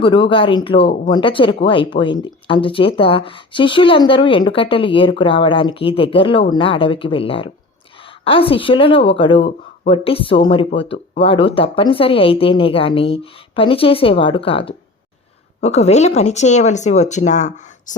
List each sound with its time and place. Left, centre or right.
0.0 s a woman's voice: left